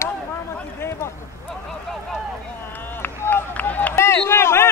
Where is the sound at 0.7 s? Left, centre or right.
Left.